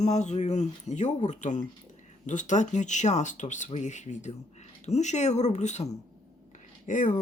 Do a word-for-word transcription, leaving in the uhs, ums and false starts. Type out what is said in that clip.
Мазую йогуртом достатньо часто в своїх відео, тому що я його роблю сама. Я його